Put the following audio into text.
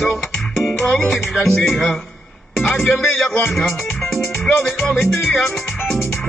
Con Jimmy García, aquí en Villa Juana, lo digo mi tía.